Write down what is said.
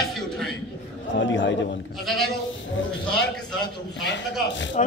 से उठाएं। खाली हाय जवान। रुखसार के साथ रुखसार लगा।